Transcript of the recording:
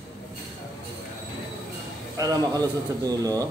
Para makalusot sa dulo.